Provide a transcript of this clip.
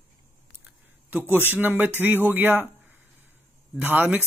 तो question number 3 हो गया, धार्मिक।